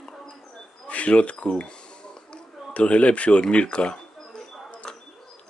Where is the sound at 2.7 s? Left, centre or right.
Left.